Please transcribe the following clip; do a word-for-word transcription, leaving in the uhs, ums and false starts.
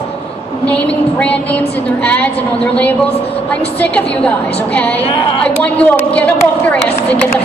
Naming brand names in their ads and on their labels. I'm sick of you guys, okay? Yeah. I want you all to get up off your asses and get the